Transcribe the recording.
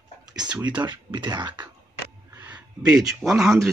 السويتر بتاعك. Page.